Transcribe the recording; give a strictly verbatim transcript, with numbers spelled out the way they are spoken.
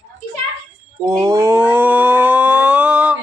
ও।